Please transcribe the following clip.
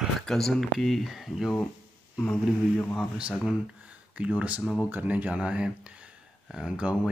Cousin की जो मंगनी हुई है वहाँ पर सगन की जो रस्म है वो करने जाना है। गाँव।